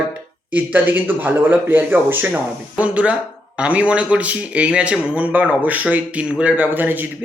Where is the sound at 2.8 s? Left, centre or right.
Right.